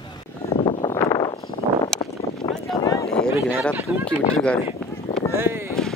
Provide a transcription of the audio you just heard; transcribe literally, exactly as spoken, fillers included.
நேருக்கு நேராக தூக்கி விட்டுருக்காரு.